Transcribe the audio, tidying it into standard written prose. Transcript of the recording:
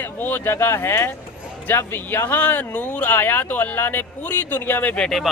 वो जगह है जब यहाँ नूर आया तो अल्लाह ने पूरी दुनिया में बेटे।